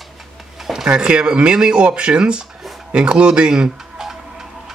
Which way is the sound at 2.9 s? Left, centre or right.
Right.